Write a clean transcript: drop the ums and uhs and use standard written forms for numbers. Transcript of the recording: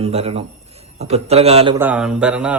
ഭരണം. അപ്പൊ ഇത്ര കാലം ഇവിടെ ആൺഭരണ.